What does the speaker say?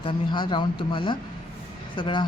आता मी हा राऊंड तुम्हाला सगळा.